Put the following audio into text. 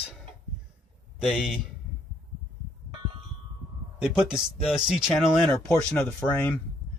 They put the C channel in, or portion of the frame.